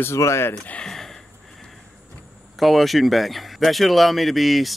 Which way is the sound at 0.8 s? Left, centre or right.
Centre.